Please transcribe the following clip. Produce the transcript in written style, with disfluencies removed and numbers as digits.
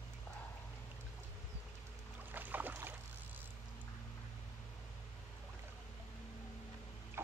(no speech)